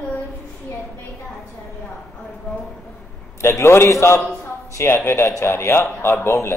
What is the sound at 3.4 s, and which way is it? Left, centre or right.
A man's voice, left.